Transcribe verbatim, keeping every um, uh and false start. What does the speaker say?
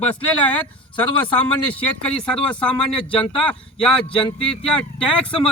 बसलेले आहेत. सर्वसामान्य शेतकरी, सर्वसामान्य जनता, या जनतेच्या टॅक्स.